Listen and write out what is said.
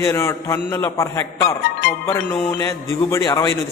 టన్నుల per hectare. కొబ్బరి నూనె దిగుబడి 68.